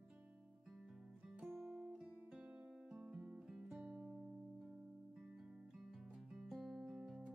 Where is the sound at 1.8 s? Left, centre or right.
Centre.